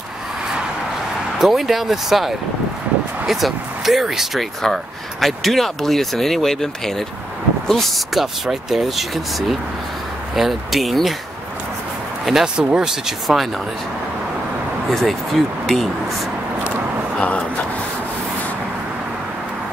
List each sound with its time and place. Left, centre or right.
1.4 s speech: centre
8.1 s speech: centre
12.3 s speech: centre
14.9 s speech: centre
17.2 s a sound: left